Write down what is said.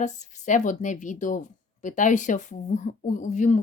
Все в одне відео. Питаюся.